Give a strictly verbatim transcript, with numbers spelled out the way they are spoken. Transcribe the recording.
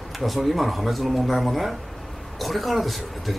だからその今の破滅の問題もね、これからですよね、出て。